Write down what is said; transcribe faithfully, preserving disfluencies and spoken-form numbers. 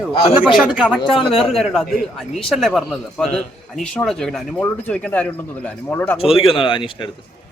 അല്ല, പക്ഷെ അത് കണക്ട് ആവാൻ വേറൊരു കാര്യമുണ്ട്. അത് അനീഷല്ലേ പറഞ്ഞത്? അപ്പൊ അത് അനീഷിനോടാ ചോദിക്കണ്ടേ, അനുമോളോട് ചോദിക്കേണ്ട കാര്യമുണ്ടെന്ന് തോന്നുന്നില്ല. അനുമോളോട് അങ്ങോട്ട് ചോദിക്കുമെന്നാണ് അനീഷിന്റെ അടുത്ത്.